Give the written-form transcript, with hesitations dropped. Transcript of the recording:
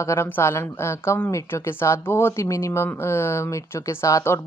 गरम सालन कम मिर्चों के साथ, बहुत ही मिनिमम मिर्चों के साथ और।